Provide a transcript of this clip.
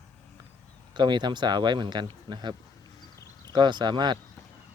ก็มีทำสาวไว้เหมือนกันนะครับ ก็สามารถ